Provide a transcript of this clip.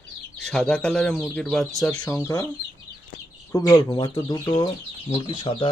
সাদা কালারের মুরগির বাচ্চার সংখ্যা খুবই অল্প, মাত্র দুটো মুরগি সাদা।